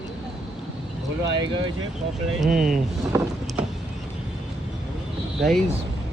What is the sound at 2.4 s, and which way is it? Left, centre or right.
Speech, centre.